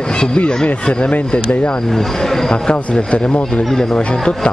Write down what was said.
Subita almeno esternamente dai danni a causa del terremoto del 1980.